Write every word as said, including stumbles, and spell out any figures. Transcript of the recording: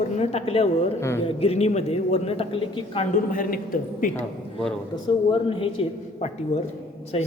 वर्ण टाकल्यावर गिरणीमध्ये वर्ण टाकले की कांडून बाहेर निघतं पीठ. हा, बरोबर. तसं वर न्यायचे पाठीवर.